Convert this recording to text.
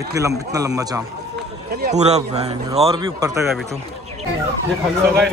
इतना लंबा जाम पूरा, और भी ऊपर तक अभी तो।